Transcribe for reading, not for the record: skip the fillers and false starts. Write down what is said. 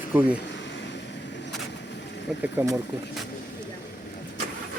Ось така морква.